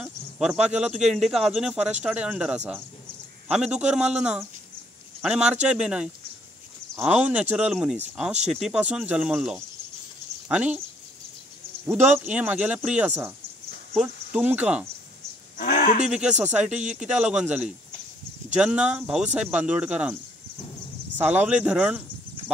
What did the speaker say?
व्हरपाक गेलो, तुगे इंडिका आजुनूय फॉरेस्टा अंडर आसा. आमी दुकर मारलो ना आनी मारचेय बी न्हय. हांव नॅचरल मनीस, हांव शेती पासून जल्मल्लो आनी उदक हें म्हागेलें प्रिय आसा. पूण तुमकां कुर्डी विकास सोसायटी ही कित्याक लागून जाली? जेन्ना भाऊसाहेब बांदोडकरान सालावली धरण.